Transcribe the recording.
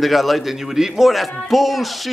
That I like, then you would eat more? That's bullshit.